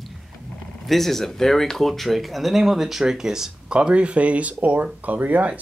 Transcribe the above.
This is a very cool trick, and the name of the trick is cover your face or cover your eyes.